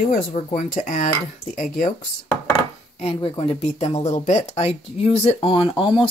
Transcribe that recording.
Do is we're going to add the egg yolks and we're going to beat them a little bit. I use it on almost